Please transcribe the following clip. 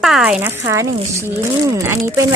ต่ายนะคะ1ชิ้น อันนี้เป็น